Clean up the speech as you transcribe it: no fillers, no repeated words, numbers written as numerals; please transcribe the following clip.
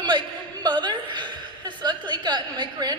My mother, Klika, and my